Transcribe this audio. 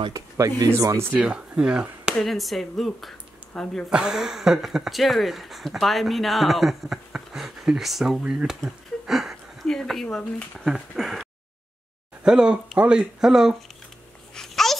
Like these ones do. Yeah. They didn't say, Luke, I'm your father. Jared, buy me now. You're so weird. Yeah, but you love me. Hello, Ollie. Hello.